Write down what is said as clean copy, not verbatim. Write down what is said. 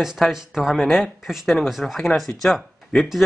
스타일 시트 화면에 표시되는 것을 확인할 수 있죠. 웹디자인.